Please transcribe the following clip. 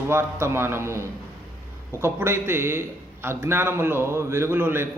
సువార్తమానము. ఒకప్పుడైతే అజ్ఞానములో వెలుగులో.